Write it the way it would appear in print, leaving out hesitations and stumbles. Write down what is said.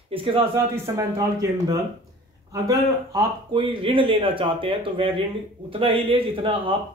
इसके साथ साथ इस समय अंतराल के अंदर अगर आप कोई ऋण लेना चाहते हैं तो वह ऋण उतना ही ले जितना आप